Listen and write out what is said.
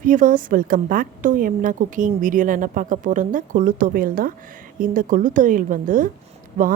Viewers, welcome back to Yamuna cooking. வீடியோவில் என்ன பார்க்க போகிறோம்னா கொள்ளு துவையல் தான். இந்த கொள்ளு துவையல் வந்து